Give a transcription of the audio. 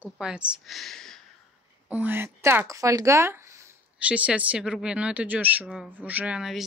Купается. Ой, так, фольга 67 рублей, но это дешево, уже она везде.